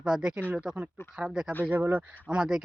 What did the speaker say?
বা দেখে নিল, তখন একটু খারাপ দেখাবে যে বলো আমাদেরকে।